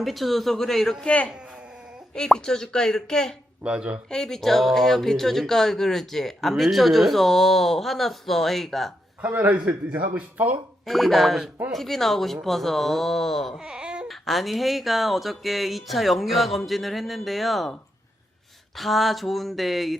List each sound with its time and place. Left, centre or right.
0.0 s speech: centre
1.0 s speech: left
2.1 s speech: centre
3.6 s speech: right
4.1 s speech: centre
9.5 s speech: right
10.8 s speech: centre
13.6 s baby cry: centre
14.1 s speech: centre
18.8 s speech: centre